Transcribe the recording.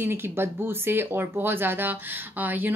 की बदबू से और बहुत ज़्यादा।